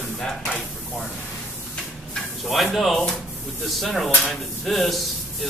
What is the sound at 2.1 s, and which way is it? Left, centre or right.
Speech, centre.